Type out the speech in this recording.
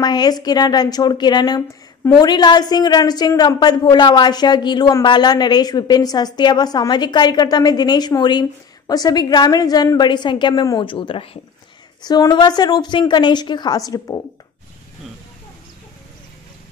महेश किरण, रणछोड़ किरण, मोरीलाल सिंह, रण सिंह, रंपत भोला वाशिया, गीलू अंबाला, नरेश विपिन सस्तिया व सामाजिक कार्यकर्ता में दिनेश मोरी और सभी ग्रामीण जन बड़ी संख्या में मौजूद रहे। सोनवा से रूप सिंह कनेश की खास रिपोर्ट।